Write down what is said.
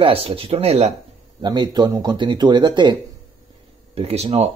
Grass, la citronella la metto in un contenitore da tè, perché sennò